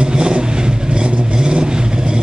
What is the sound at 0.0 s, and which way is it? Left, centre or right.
Vehicle, right.